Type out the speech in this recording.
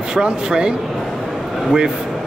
Front frame with